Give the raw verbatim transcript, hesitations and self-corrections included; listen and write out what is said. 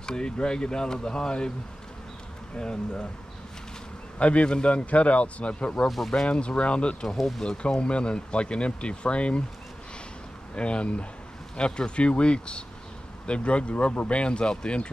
See, drag it out of the hive, and uh, I've even done cutouts and I put rubber bands around it to hold the comb in and like an empty frame. And after a few weeks, they've drug the rubber bands out the entrance.